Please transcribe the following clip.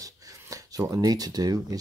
So what I need to do is